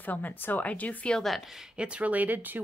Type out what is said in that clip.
Fulfillment. So I do feel that it's related to